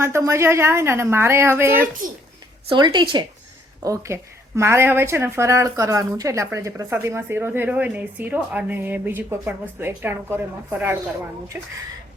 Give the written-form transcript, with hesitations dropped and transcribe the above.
તો મજા જ આવે ને. અને મારે હવે સોલ્ટી છે, ઓકે. મારે હવે છે ને ફરાળ કરવાનું છે, એટલે આપણે જે પ્રસાદીમાં શીરો ધર્યો હોય ને એ શીરો અને બીજી કોઈ પણ વસ્તુ એકટાણું કરો એમાં ફરાળ કરવાનું છે.